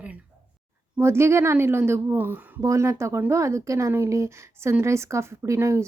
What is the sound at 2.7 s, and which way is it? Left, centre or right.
Speech, right.